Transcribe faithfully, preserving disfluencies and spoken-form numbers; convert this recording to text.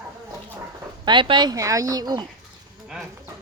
ไปไปให้เอายี่อุ้ม อ่ะ